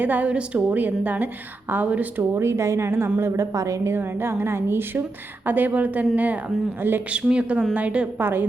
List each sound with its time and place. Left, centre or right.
0.0 s a woman's voice: right
2.3 s a woman's voice: right
3.9 s a woman's voice: right
8.2 s a woman's voice: right